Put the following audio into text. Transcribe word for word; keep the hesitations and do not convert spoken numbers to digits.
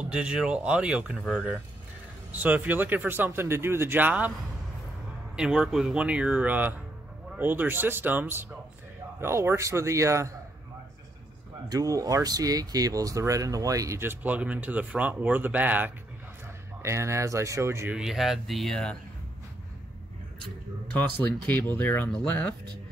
Digital audio converter. So if you're looking for something to do the job and work with one of your uh, older systems, it all works with the uh, dual R C A cables, the red and the white. You just plug them into the front or the back. And as I showed you, you had the uh, Toslink cable there on the left.